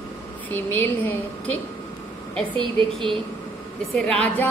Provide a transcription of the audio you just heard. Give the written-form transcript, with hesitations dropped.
Female है, ठीक। ऐसे ही देखिए, जैसे राजा।